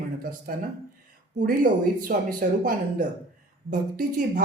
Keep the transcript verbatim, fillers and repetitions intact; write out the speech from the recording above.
म्हणत असताना पुढील ओळीत स्वामी स्वरूपानंद भक्तीची.